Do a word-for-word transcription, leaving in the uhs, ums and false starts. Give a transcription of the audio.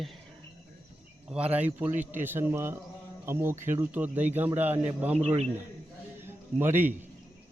Varahi police સ્ટેશનમાં અમુક ખેડૂતો દહીગામડા અને બામરોલીના મળી.